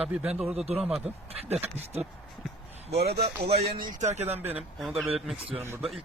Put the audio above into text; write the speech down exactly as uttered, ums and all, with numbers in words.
Tabii ben de orada duramadım. Ben de kaçtım. Bu arada olay yerini ilk terk eden benim. Onu da belirtmek istiyorum burada. İlk